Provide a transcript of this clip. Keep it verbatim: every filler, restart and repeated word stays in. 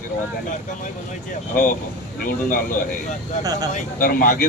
आशीर्वादाने हो हो निवडून आलो आहे. तर मागे.